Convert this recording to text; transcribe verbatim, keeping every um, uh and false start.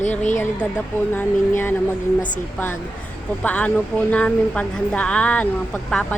Realidad na po namin yan na maging masipag. Kung paano po namin paghandaan ang pagpapa.